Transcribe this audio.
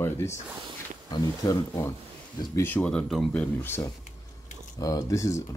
Buy this and you turn it on. Just be sure that don't burn yourself. This is.